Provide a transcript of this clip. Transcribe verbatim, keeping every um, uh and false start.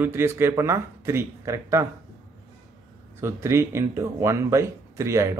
Root three square பண்ணால் three, கரெக்டாக? So three into one by three ஆகிடும்.